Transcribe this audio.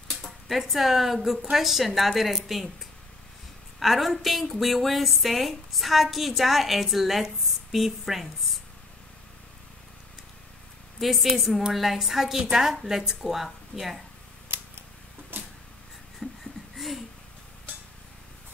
That's a good question now that I think. I don't think we will say 사귀자 as let's be friends. This is more like 사귀자, let's go out. Yeah.